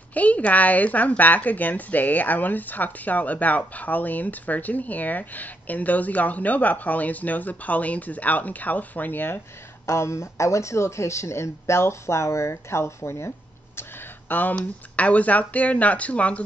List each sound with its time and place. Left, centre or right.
0.1 s speech: left
9.8 s speech: left
14.5 s speech: left